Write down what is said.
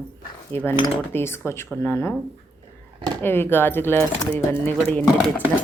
ఇవన్నీ కూడా తీసుకొచ్చుకున్నాను. ఇవి గాజు గ్లాసులు ఇవన్నీ కూడా ఎన్ని తెచ్చినా.